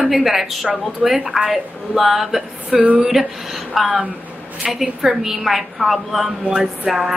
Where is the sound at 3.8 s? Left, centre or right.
Right.